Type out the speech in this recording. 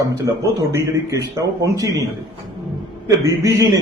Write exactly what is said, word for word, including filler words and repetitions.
کم چ لبھو، تہاڈی جیہڑی قسط آ اوہ پہنچی نہیں ہلے۔ تے بی بی جی نے۔